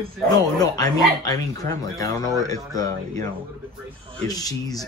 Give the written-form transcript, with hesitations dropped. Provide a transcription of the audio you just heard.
No, I mean Kremlik. I don't know if the, you know, if she's